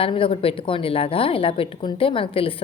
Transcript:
దాని మీద ఒకటి పెట్టుకోండి ఇలాగా. ఇలా పెట్టుకుంటే మనకు తెలుస్తుంది.